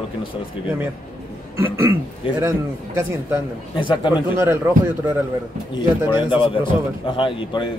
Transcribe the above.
Quién lo estaba escribiendo. Lemire. Eran casi en tándem. Exactamente. Porque uno era el rojo y otro era el verde. Y ya tenían su crossover. Ajá, y por ahí.